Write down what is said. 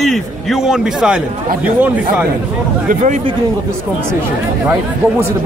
You won't be silent. You won't be silent. The very beginning of this conversation, right? What was it?